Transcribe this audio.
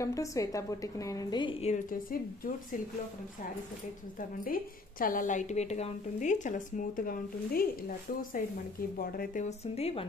Welcome to Shweta boutique 9 అండి. ఇది వచ్చేసి జూట్ సిల్క్లో ఒక రెండు శారీస్ అయితే చూద్దామండి. చాలా లైట్ వెయిట్గా ఉంటుంది, చాలా స్మూత్గా ఉంటుంది. ఇలా టూ సైడ్ మనకి బార్డర్ అయితే వస్తుంది. వన్